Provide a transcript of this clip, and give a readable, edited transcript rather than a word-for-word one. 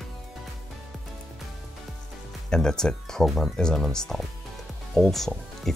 And that's it, program is uninstalled. Also, if